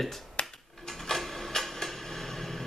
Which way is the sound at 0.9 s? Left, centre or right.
Centre.